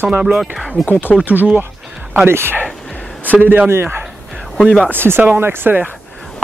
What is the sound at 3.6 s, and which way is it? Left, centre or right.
Speech, right.